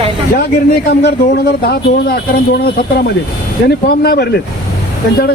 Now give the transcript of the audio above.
ज्या गिरणी कामगार 2010, 2011, 2017मध्ये ज्यांनी फॉर्म नाही भरले त्यांच्याकडे.